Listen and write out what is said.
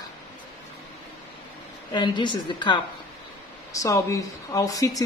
And this is the cap. So I'll fit it.